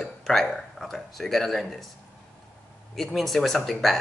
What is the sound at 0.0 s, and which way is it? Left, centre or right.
Speech, centre.